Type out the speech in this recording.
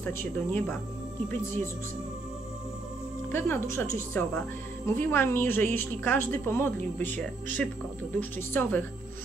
Dostać się do nieba i być z Jezusem. Pewna dusza czyśćcowa mówiła mi, że jeśli każdy pomodliłby się szybko do dusz czyśćcowych,